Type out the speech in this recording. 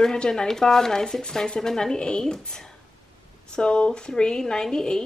395, 96, 97, 98. So $3.98.